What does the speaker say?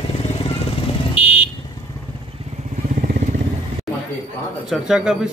चर्चा का भी।